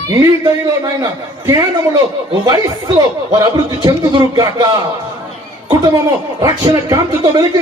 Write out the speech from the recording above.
మీ దయలో నాయన జ్ఞానములో వయస్సులో వారు అభివృద్ధి చెందుదురు గాక. కుటుంబము రక్షణ కాంతితో వెలిగి.